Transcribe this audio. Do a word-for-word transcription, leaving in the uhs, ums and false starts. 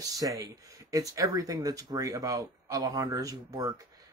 Say. It's everything that's great about Alejandro's work.